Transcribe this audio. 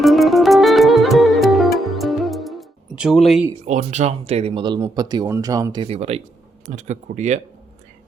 ஜூலை 1ஆம் தேதி முதல் 31ஆம் தேதி வரை இருக்கக்கூடிய